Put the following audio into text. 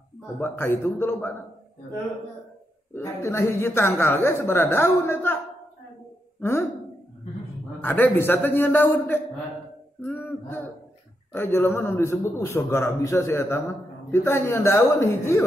Loba kahitung teu lobana. Tina hiji tangkal ge sabaraha daun eta? Ade bisa teh nyieun daun deh. Jelema nu disebut segara bisa si eta mah. Ditanya nyieun daun hiji.